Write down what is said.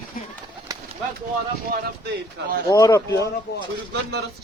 Mert o Arap, o Arap değil kardeşim. O Arap ya. Kuyrukların arası.